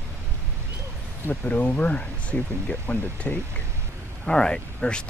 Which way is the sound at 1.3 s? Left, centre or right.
Left.